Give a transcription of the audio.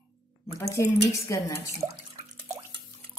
ને પછી એને મિક્સ કરી નાખશું.